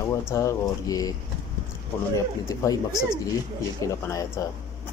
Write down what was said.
हुआ था और ये उन्होंने अपनी दिफाई मकसद के लिए ये किला बनाया था।